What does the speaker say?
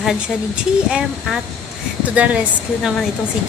Siya ni GM at to the rescue naman itong si